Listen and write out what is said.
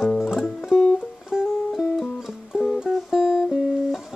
(no speech)